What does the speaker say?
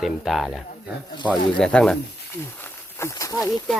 ต็มตาแล้ว พออีกแล้วทั้งนั้น พออีกจ้า